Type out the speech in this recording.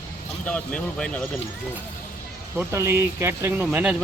અમદાવાદ મેહુલભાઈના લગ્નમાં. જો, totally કેટરિંગનું management.